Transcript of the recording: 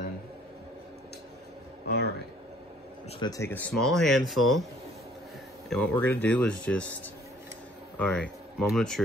All right, I'm just gonna take a small handful, and what we're gonna do is just, all right, moment of truth.